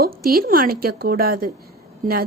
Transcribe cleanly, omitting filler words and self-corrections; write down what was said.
தீர்மானிக்க கூடாது.